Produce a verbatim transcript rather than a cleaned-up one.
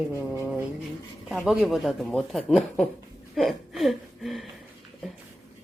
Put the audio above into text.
아이고, 이 까보기보다도 못한 놈.